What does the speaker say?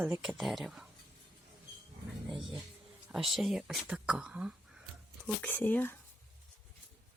Велике дерево у мене є. А ще є ось така фуксія.